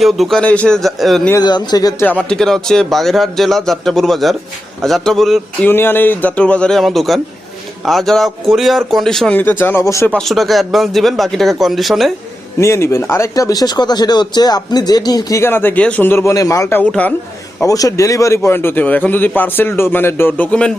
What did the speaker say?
কেউ দোকানে এসে নিয়ে যান, সেক্ষেত্রে আমার ঠিকানা হচ্ছে বাগেরহাট জেলা, যাত্রাপুর বাজার, আর যাত্রাপুর ইউনিয়নে যাত্রাপুর বাজারে আমার দোকান। আর যারা কোরিয়ার কন্ডিশন নিতে চান, অবশ্যই 500 টাকা অ্যাডভান্স দিবেন, বাকি টাকা কন্ডিশনে নিয়ে নেবেন। আরেকটা বিশেষ কথা সেটা হচ্ছে, আপনি যে ঠিকানা থেকে সুন্দরবনে মালটা উঠান, অবশ্যই ডেলিভারি পয়েন্ট হতে হবে। এখন যদি পার্সেল মানে ডকুমেন্ট।